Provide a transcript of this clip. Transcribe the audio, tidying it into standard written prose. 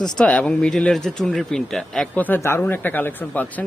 এবং মিডিলের যে চুনরি প্রিন্টটা, এক কথায় দারুণ একটা কালেকশন পাচ্ছেন।